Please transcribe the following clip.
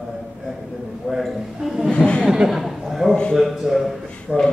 Academic wagon. I hope that from